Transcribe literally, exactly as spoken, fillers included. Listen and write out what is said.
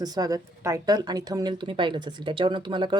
स्वागत. टायटल आणि थंबनेल तुम्ही पाहिलंच असेल, त्याच्यावरनं तुम्हाला कळ.